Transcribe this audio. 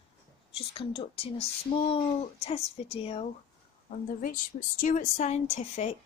Just conducting a small test video on the Stewart Scientific.